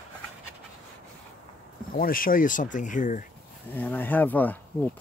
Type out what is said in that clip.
I want to show you something here, and I have a little